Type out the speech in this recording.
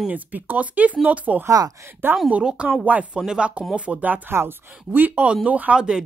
Because if not for her, that Moroccan wife for never come up for that house. We all know how they